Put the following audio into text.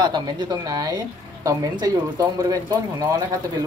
ต่อมเหม็นอยู่ตรงไหน ต่อมเหม็นจะอยู่ตรงบริเวณก้นของน้องนะครับ จะเป็น